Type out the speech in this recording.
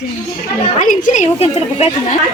ಅಲ್ಲಿ ಇಂಚಿನ ಯೋಗ ಎಂತಲ.